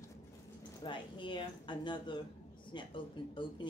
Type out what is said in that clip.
Right here, another snap opening.